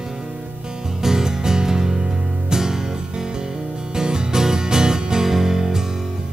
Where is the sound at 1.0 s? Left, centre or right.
Centre.